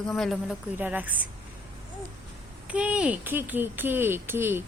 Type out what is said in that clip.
এরকম এলোমেলো কইরা রাখছে। কি কি কি কি কি?